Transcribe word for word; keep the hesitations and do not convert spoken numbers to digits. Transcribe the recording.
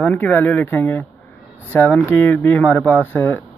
Seven की value लिखेंगे। Seven की भी हमारे पास।